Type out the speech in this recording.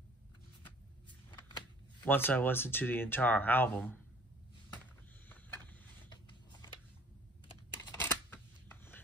Once I listen to the entire album.